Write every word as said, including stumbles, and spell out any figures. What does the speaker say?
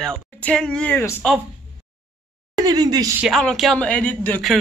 Out. ten years of editing this shit. I don't care. I'm gonna edit the curse.